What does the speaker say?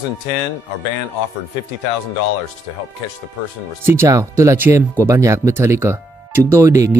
Our band offered $50,000 to help catch the person. Xin chào, tôi là James của ban nhạc Metallica. Chúng tôi đề nghị.